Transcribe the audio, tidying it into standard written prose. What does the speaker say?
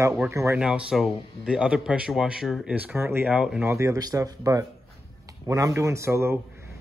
Out working right now, so the other pressure washer is currently out and all the other stuff, but when I'm doing solo